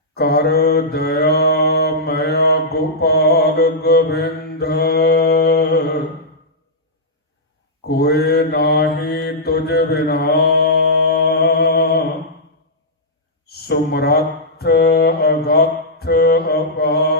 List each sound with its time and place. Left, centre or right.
0.1 s mantra: left
7.9 s mantra: left
13.4 s a sound: left
14.6 s mantra: left